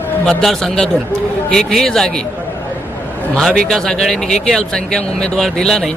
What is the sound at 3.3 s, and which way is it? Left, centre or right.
Speech, centre.